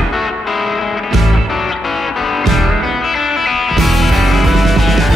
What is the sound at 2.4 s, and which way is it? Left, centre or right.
Music, centre.